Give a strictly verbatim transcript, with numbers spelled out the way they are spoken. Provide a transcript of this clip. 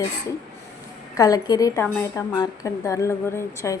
కలికిరి టమాటా market ధరల గురించి.